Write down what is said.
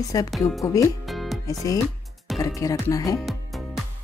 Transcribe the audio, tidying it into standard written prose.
सब क्यूब को भी ऐसे ही करके रखना है।